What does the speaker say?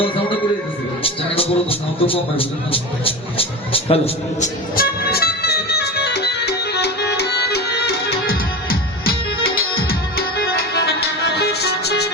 Sound করে দিতেছি, জায়গাটা বড় তো সাউন্ড তো কম হয়, বুঝলেন না? হ্যালো।